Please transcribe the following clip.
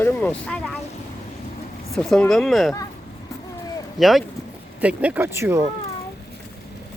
Görüyor musun? Bye bye. Sırtını dönme. Ya tekne kaçıyor. Bye.